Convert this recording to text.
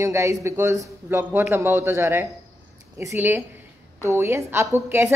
हूँ guys, because vlog बहुत लंबा होता जा रहा है इसीलिए। तो यस, आपको कैसा